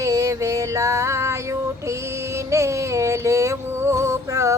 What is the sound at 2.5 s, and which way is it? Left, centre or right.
Music, right.